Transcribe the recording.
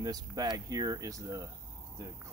This bag here is the